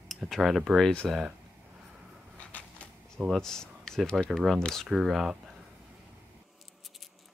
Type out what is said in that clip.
And try to braze that. So let's see if I could run the screw out.